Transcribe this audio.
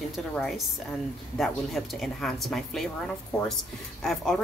Into the rice, and that will help to enhance my flavor. And of course, I've already